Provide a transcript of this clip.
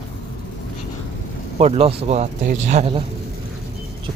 पडलो असतो बघ आता हे जायला.